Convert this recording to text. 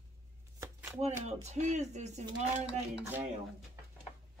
What else? Who is this and why are they in jail?